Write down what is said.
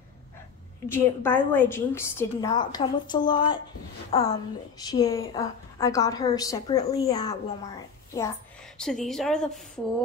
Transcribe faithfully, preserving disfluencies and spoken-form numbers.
By the way, Jinx did not come with the lot. Um, she, uh, I got her separately at Walmart. Yeah. So these are the four.